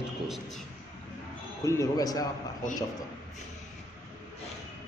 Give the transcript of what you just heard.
Cost. كل ربع ساعة هحط شفطة.